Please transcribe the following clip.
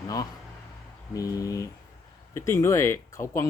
เนาะ มี fitting ด้วยเขากวาง